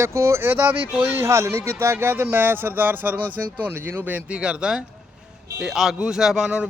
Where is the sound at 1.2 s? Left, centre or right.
Right.